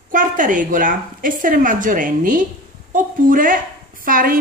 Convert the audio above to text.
Quarta regola, essere maggiorenni oppure fare